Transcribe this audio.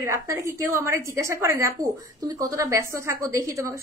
আপনারা কি কেউ আমারে জিজ্ঞাসা করেন যে আপু তুমি কতটা ব্যস্ত থাকো, দেখি তোমাকে।